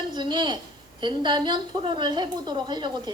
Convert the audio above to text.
중에 된다면 토론을 해보도록 하려고.